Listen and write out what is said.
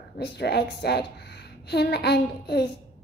Mr. Egg said. Him and his